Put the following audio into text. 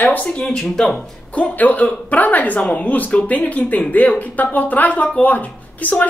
É o seguinte, então, para analisar uma música, eu tenho que entender o que está por trás do acorde, que são as